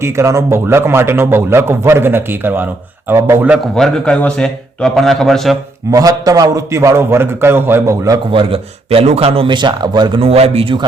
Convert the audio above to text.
કરવાનો, બહુલક માટેનો બહુલક વર્ગ નક્કી કરવાનો. હવે બહુલક વર્ગ કયો હશે? તો આપણને ખબર છે, મહત્તમ આવૃત્તિ વાળો વર્ગ કયો હોય? બહુલક વર્ગ. પહેલું ખાનું હંમેશા વર્ગનું હોય, બીજું ખાનું.